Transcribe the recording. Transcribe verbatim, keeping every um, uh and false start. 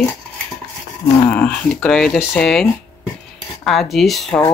Uh, die kruiden zijn aji.